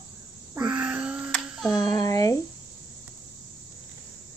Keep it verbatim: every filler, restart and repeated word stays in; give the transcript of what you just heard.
Bye. Bye.